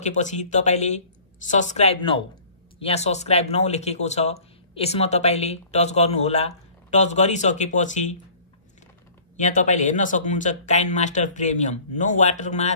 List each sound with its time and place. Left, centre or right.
0.0 s speech: left
9.4 s speech: left